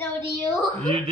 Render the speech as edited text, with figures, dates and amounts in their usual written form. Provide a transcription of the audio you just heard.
To you. You